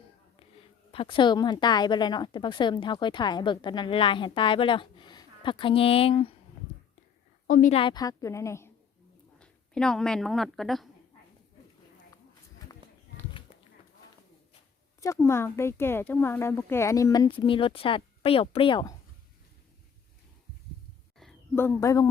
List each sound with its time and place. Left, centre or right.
0.9 s a woman's voice: left
7.4 s speech: left; by 10.8 s centre
15.0 s speech: centre
21.2 s a sound: centre